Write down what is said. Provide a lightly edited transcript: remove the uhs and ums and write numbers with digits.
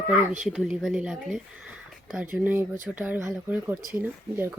করে বেশি ধুলিবালি লাগলে, তার জন্য এই বছরটা আর ভালো করে করছি না। যেরকম।